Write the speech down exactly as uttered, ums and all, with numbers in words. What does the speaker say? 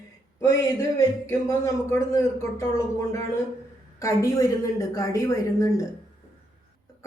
ഇപ്പോൾ ഇത് വെക്കുമ്പോൾ നമുക്കിവിടെ നീർക്കെട്ടുള്ളത് കൊണ്ടാണ് കടി വരുന്നുണ്ട്, കടി വരുന്നുണ്ട്.